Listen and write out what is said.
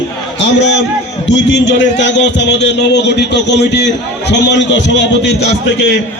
আমরা 2-3 জনের কাগজ আমাদের নবগঠিত কমিটির সম্মানিত সভাপতির কাছ থেকে।